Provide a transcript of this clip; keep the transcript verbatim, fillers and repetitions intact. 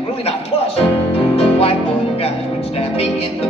Really not. Plus, why all you guys would stab me in the